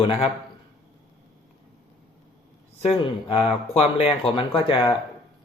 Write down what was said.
นะครับ ซึ่งความแรงของมันก็จะ